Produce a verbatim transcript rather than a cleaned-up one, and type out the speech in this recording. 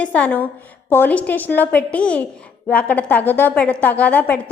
చేశాను. పోలీస్ స్టేషన్లో పెట్టి అక్కడ తగదా పె తగాదా పెడితే.